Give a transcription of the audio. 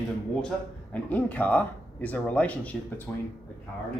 And water, and in-car is a relationship between a car and